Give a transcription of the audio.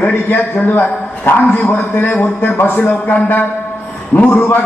வேடிக்கையா சொல்லுவார். காஞ்சிபுரத்திலே ஒருத்தர் பஸ்ஸில் உட்கார்ந்தார், 100 ரூபாய்.